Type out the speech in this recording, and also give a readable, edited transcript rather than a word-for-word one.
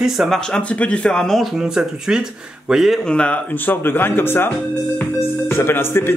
Ça marche un petit peu différemment, je vous montre ça tout de suite. Vous voyez, on a une sorte de grind comme ça. Ça s'appelle un step.